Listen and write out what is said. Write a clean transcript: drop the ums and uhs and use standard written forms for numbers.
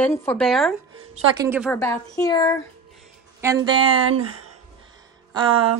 For Bear, so I can give her a bath here. And then